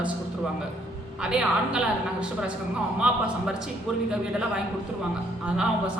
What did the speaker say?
கொடுத்துருவாங்க. அதே ஆண்களாக இருந்தாங்க ரிஷபராசிக்காரங்க அம்மா அப்பா சம்பாரிச்சு பூர்வீக வீடெல்லாம் வாங்கி கொடுத்துருவாங்க. அதனால் அவங்க.